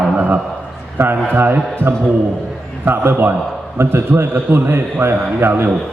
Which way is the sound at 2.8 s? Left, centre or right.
Right.